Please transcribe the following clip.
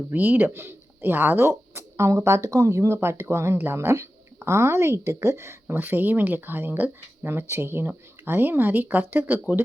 வீடு யாரோ அவங்க பார்த்துக்குவாங்க இவங்க பார்த்துக்குவாங்கன்னு இல்லாமல் ஆலயத்துக்கு நம்ம செய்ய வேண்டிய காரியங்கள் நம்ம செய்யணும். அதே மாதிரி கர்த்தருக்கு.